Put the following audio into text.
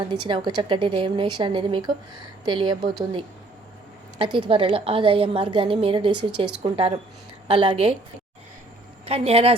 సంబంధించిన ఒక చక్కటి రెమ్యునరేషన్ అనేది మీకు తెలియబోతుంది. అతి త్వరలో ఆదాయ మార్గాన్ని మీరు రిసీవ్ చేసుకుంటారు. అలాగే కన్యారాశి.